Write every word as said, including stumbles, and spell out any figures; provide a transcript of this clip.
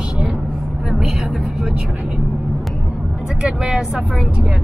Shit and then make other people try. It's a good way of suffering together.